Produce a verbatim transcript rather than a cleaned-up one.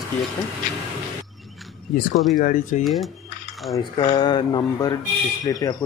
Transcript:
किए थे। जिसको भी गाड़ी चाहिए, इसका नंबर डिस्प्ले पे आपको।